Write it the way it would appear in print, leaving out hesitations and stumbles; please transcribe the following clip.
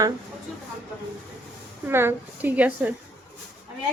না, ঠিক আছে।